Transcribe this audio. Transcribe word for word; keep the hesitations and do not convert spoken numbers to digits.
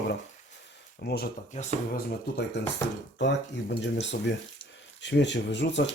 Dobra, może tak, ja sobie wezmę tutaj ten styl tak i będziemy sobie śmiecie wyrzucać.